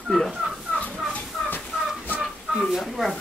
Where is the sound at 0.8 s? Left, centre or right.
Left.